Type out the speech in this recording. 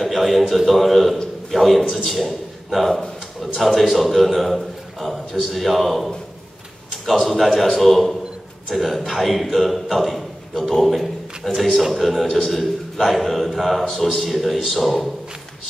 表演者东热表演之前，那我唱这一首歌呢，就是要告诉大家说，这个台语歌到底有多美。那这一首歌呢，就是赖和他所写的一首。